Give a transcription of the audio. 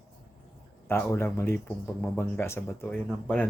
Tao lang malipong pag mabangga sa bato. Ayun ang pala.